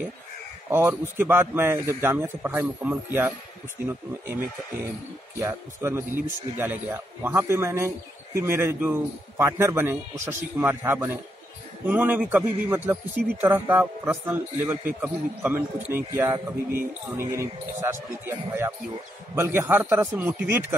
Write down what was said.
और उसके बाद मैं जब जामिया से पढ़ाई मुकम्मल किया, कुछ दिनों में MA किया, उसके बाद मैं दिल्ली विश्वविद्यालय गया। वहाँ पे मैंने फिर मेरे जो पार्टनर बने वो शशि कुमार झा बने। उन्होंने भी कभी भी मतलब किसी भी तरह का पर्सनल लेवल पे कभी भी कमेंट कुछ नहीं किया, कभी भी उन्होंने ये नहीं एहसास नहीं किया कि भाई आप ये हो, बल्कि हर तरह से मोटिवेट कर।